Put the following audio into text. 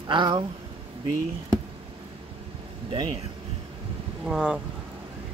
I'll be damned. Well.